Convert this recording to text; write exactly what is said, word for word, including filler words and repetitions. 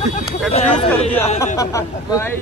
Confuse कर दिया। भाई।